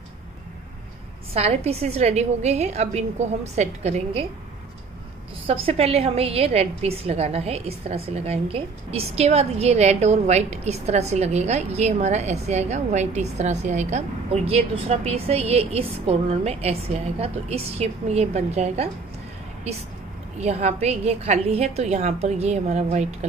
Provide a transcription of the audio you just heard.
सारे pieces ready हो गए हैं। अब इनको हम सेट करेंगे। तो सबसे पहले हमें ये रेड पीस लगाना है, इस तरह से लगाएंगे। इसके बाद ये रेड और वाइट इस तरह से लगेगा, ये हमारा ऐसे आएगा, वाइट इस तरह से आएगा और ये दूसरा पीस है ये इस कॉर्नर में ऐसे आएगा। तो इस शेप में ये बन जाएगा। इस यहाँ पे ये खाली है तो यहाँ पर ये हमारा वाइट कलर।